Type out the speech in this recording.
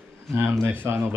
And the final